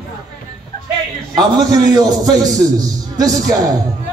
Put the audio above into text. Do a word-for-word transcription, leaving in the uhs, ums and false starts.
I'm looking in your faces. This guy.